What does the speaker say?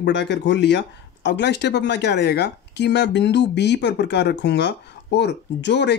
बढ़ाकर खोल लिया। अगला स्टेप अपना क्या रहेगा कि मैं बिंदु B पर प्रकार रखूंगा और जो